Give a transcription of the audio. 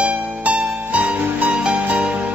(no speech)